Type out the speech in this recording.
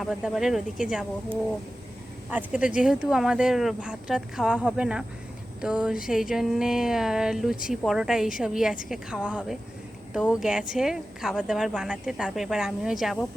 খাবার দাবারের ওদিকে যাব। ও আজকে তো যেহেতু আমাদের ভাত টাত খাওয়া হবে না, তো সেই জন্যে লুচি পরোটা এইসবই আজকে খাওয়া হবে। তো ও গেছে খাবার দাবার বানাতে, তারপর এবার আমিও যাব।